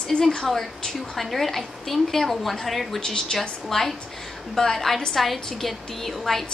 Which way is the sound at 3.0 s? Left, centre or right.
Centre.